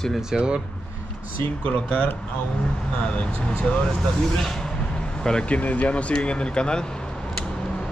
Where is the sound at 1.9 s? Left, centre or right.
Left.